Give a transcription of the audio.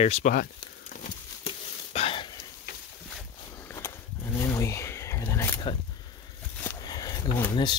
Spot. And then I cut going this